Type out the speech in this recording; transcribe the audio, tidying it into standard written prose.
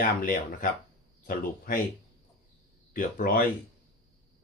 ามแล้วนะครับ สรุปให้เกือบร้อย